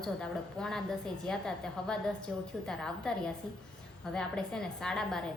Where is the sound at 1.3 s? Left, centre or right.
Centre.